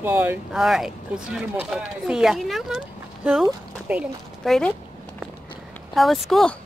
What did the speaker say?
Bye. All right. We'll see you tomorrow. See ya. You know, Mom? Who? Brayden. Brayden? How was school?